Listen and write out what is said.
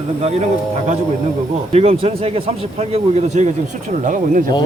이런 것도 다 가지고 있는 거고 지금 전 세계 38개국에도 저희가 지금 수출을 나가고 있는 제품입니다.